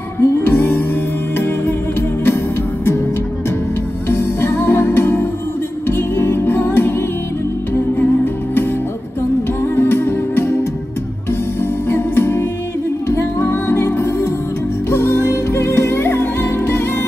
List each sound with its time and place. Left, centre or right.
0.2 s music: left
4.1 s music: left
9.8 s music: left
11.9 s music: left